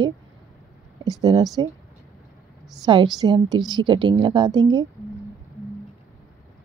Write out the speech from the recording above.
इस तरह से साइड से हम तिरछी कटिंग लगा देंगे।